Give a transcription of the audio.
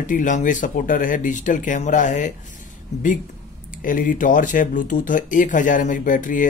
Multi language supporter है, digital camera है, big LED torch है, ब्लूटूथ है, 1000 mAh battery है।